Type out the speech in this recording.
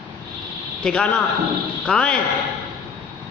ठिकाना कहाँ है?